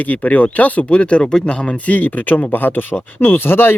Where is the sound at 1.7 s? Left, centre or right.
Left.